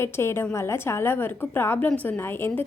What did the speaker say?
చేయడం వల్ల చాలా వరకు ప్రాబ్లమ్స్ ఉన్నాయి.